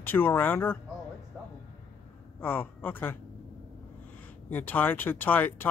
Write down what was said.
Two around her? Oh, it's double. Oh, okay. You tie it